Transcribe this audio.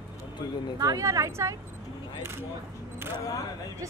ठीक है, Now your right side.